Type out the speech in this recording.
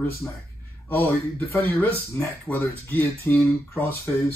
Wrist, neck. Oh, you're defending your wrist, neck, whether it's guillotine, crossface.